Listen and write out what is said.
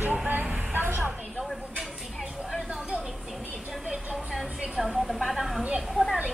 纠纷，当场每周会不定期派出2到6名警力，针对中山区条通的8大行业扩大。